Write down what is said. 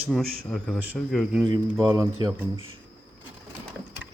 Açılmış arkadaşlar. Gördüğünüz gibi bağlantı yapılmış.